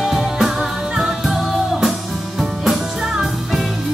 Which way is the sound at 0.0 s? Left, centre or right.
Centre.